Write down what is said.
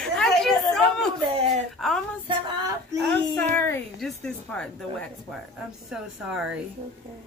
I just almost, that. Almost. Please. I'm sorry. Just this part, the wax part. I'm so sorry. Okay.